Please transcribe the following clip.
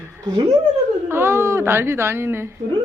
아, 난리도 아니네.